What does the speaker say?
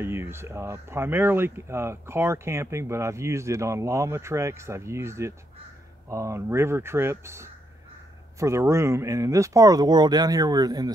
Use primarily car camping, but I've used it on llama treks. I've used it on river trips for the room. And in this part of the world down here, we're in the